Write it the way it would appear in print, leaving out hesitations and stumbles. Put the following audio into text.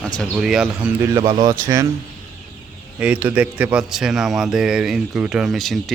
আশা করি আলহামদুলিল্লাহ ভালো আছেন। এই তো দেখতে পাচ্ছেন আমাদের ইনকিউবেটর মেশিনটি।